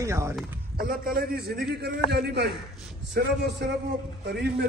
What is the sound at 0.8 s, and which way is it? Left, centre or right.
A man's voice, right.